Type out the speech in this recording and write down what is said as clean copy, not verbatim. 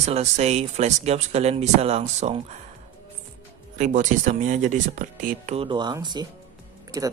Selesai flash GApps, kalian bisa langsung reboot sistemnya. Jadi seperti itu doang sih. Kita